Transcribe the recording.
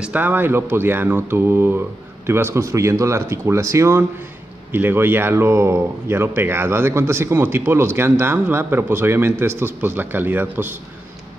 Estaba y luego pues ya no, tú ibas construyendo la articulación y luego ya lo pegabas, ¿vas de cuenta? Así como tipo los Gundams, ¿va? Pero pues obviamente estos, pues la calidad pues.